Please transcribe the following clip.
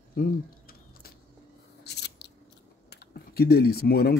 Que delícia. Morango.